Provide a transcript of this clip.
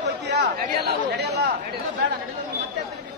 ಹೋಗ್ತೀಯಾ? ನಡೆಯಲ್ಲ. ನಡೆಯಲ್ಲ. ಬೇಡ, ನಡೆಯಲ್ಲ. ಮತ್ತೆ.